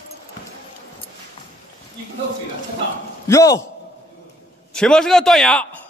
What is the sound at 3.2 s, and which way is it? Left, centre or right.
Speech, centre.